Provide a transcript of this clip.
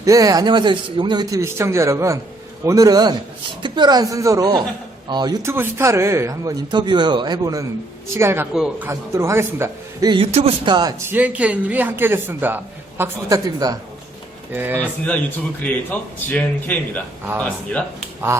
예, 안녕하세요. 용용이TV 시청자 여러분. 오늘은 특별한 순서로 유튜브 스타를 한번 인터뷰해보는 시간을 갖도록 하겠습니다. 이 유튜브 스타 GNK님이 함께 해주셨습니다. 박수 부탁드립니다. 예. 반갑습니다. 유튜브 크리에이터 GNK입니다. 반갑습니다.